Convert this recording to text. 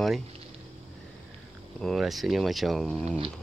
Ni. Oh, rasanya macam.